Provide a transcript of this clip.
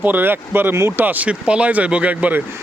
পরে একবারে মোটা শীত পালাই যাইব একবারে।